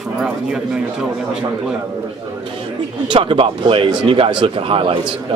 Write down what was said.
Routes, and you have to be on your toes every single play. You talk about plays, and you guys look at highlights.